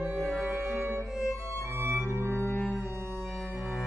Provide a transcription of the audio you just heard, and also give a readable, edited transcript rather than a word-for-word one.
(no speech)